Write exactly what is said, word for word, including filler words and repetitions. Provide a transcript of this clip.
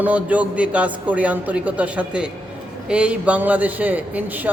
মনোযোগ দিয়ে কাজ করি আন্তরিকতার সাথে, এই বাংলাদেশে ইনশা।